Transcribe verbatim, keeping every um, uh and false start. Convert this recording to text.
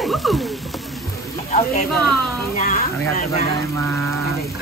ありがとうございます。